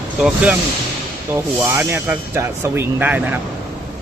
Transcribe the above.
ตัวเครื่อง ตัวหัวเนี่ยก็จะสวิงได้นะครับ